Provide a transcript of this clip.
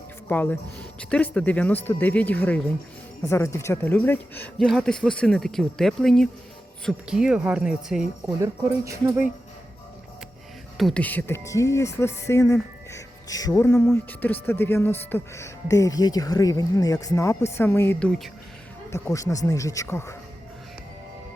Впали. 499 гривень. Зараз дівчата люблять вдягатись в лосини, такі утеплені, цупкі, гарний оцей колір коричневий. Тут іще такі є лосини. В чорному 499 гривень. Вони як з написами йдуть, також на знижечках.